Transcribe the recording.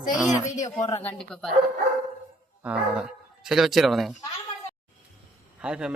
செய்யற வீடியோ போடுறோம், கண்டிப்பா பாருங்க. அதான் சரி, வச்சிடறேன். Hi.